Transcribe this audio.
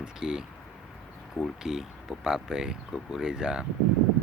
Kulki, pop-upy, kukurydza.